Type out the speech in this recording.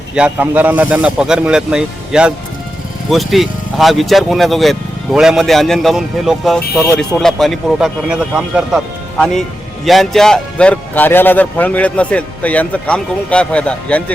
या कामगारांना त्यांना पगार मिळत नाही. या गोष्टी हा विचार करण्याजोगे आहेत. डोळ्यामध्ये अंजन घालून हे लोक सर्व रिसोडला पाणी पुरवठा करण्याचं काम करतात आणि यांच्या जर कार्याला जर फळ मिळत नसेल तर यांचं काम करून काय फायदा? यांचे.